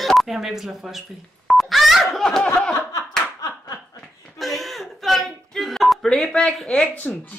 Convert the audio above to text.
Wir haben ja ein bisschen ein Vorspiel. Danke. Playback, Action!